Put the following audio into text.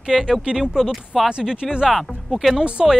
Porque eu queria um produto fácil de utilizar, porque não sou